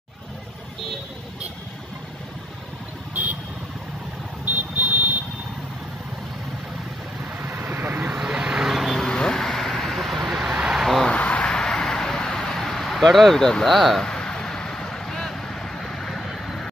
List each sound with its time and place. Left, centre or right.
4.5 s car alarm: right
7.3 s vehicle: right
8.0 s vehicle: right; by 8.9 s centre
9.0 s vehicle: centre
10.4 s vehicle: centre
10.8 s vehicle: centre
11.1 s a sound: left
11.4 s vehicle: centre
13.4 s speech: centre
13.7 s speech: centre
14.0 s vehicle: centre